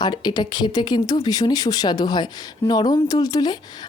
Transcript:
আর এটা খেতে কিন্তু ভীষণই সুস্বাদু হয়, নরম তুলতুলে।